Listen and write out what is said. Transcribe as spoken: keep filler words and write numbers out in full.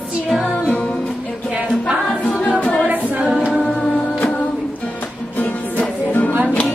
Esse ano eu quero paz no meu coração. Quem quiser ser um amigo.